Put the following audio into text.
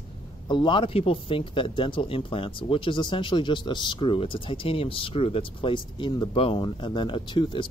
A lot of people think that dental implants, which is essentially just a screw, it's a titanium screw that's placed in the bone, and then a tooth is